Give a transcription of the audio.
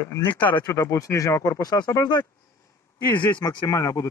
Нектар отсюда будут с нижнего корпуса освобождать. И здесь максимально будут.